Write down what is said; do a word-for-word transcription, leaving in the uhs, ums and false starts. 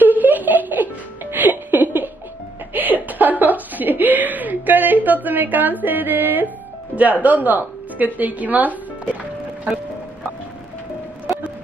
楽しい。これで一つ目完成です。じゃあどんどん作っていきます。